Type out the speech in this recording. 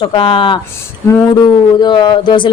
ఒక 3 దోశలు.